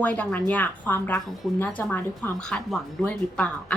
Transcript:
ดังนั้นเนี่ยความรักของคุณน่าจะมาด้วยความคาดหวังด้วยหรือเปล่า